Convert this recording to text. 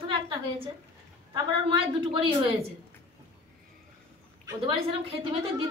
একটা হয়েছে, তারপর ওর মায়ের দুটো করেই হয়েছে। ওদের বাড়ি সেরকম খেতে মেতে।